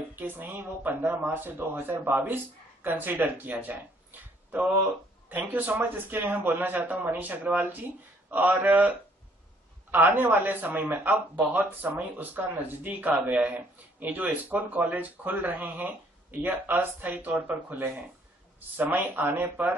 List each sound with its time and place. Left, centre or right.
0.1 s speech: right